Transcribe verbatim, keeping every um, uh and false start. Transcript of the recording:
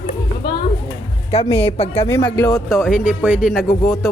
Kami, pag kami magluto, hindi pwede nagugutom.